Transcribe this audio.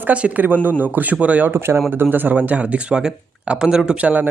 नमस्कार शेतकरी बंधूंनो, कृषीपुरा या यूट्यूब चॅनलमध्ये तुमच्या सर्वांचे हार्दिक स्वागत. आपण जर यूट्यूब चॅनल.